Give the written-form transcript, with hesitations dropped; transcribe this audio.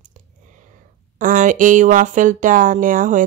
আর এই ওয়াফেলটা নেওয়া হয়েছে।